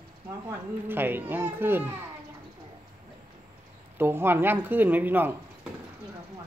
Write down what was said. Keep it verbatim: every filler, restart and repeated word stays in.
หัวห่อนวื้อ ไข่ย่ำคืน ตัวห้อนย่ำคืนไหมพี่น้อง นี่ก็ห่อน